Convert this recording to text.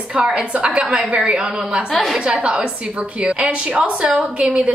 Car, and so I got my very own one last night, which I thought was super cute. And she also gave me this